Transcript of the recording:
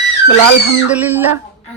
বলো আলহামদুলিল্লাহ।